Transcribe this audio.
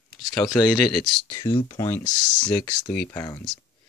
Just calculate it, it's 2.63 pounds.